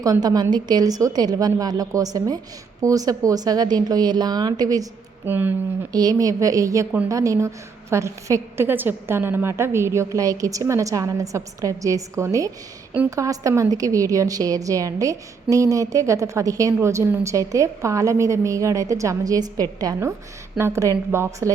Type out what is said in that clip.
కొంతమందికి తెలుసు, తెలియని వాళ్ళ కోసమే పూస పూసగా దీంట్లో ఎలాంటివి ఏమి వేయకుండా నేను పర్ఫెక్ట్గా చెప్తానన్నమాట. వీడియోకి లైక్ ఇచ్చి మన ఛానల్ని సబ్స్క్రైబ్ చేసుకొని ఇంకాస్త మందికి వీడియోని షేర్ చేయండి. నేనైతే గత 15 రోజుల నుంచి అయితే పాల మీద మీగడైతే జమ చేసి పెట్టాను. నాకు 2 బాక్సులు.